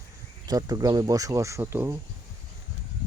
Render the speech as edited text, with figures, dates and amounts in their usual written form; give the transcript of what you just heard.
চট্টগ্রামে বসবাসরত।